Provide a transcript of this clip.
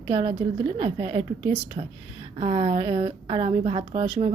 কেওড়ার জল দিলে না একটু টেস্ট হয়। আর আমি ভাত করার সময়।